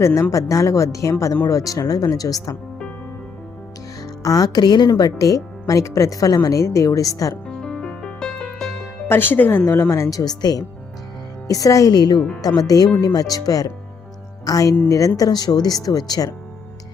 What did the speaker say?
గ్రంథం 14వ అధ్యాయం 13వ వచనంలో మనం చూస్తాం. ఆ క్రియలను బట్టే మనకి ప్రతిఫలం అనేది దేవుడిస్తారు. పరిశుద్ధ గ్రంథంలో మనం చూస్తే ఇశ్రాయేలీలు తమ దేవుణ్ణి మర్చిపోయారు. ఆయన్ని నిరంతరం శోధిస్తూ వచ్చారు.